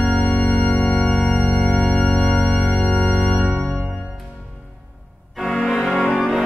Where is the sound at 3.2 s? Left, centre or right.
Centre.